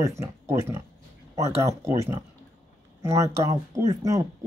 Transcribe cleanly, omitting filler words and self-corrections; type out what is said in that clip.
Вкусно, вкусно. Ой, как вкусно. Ой, как вкусно.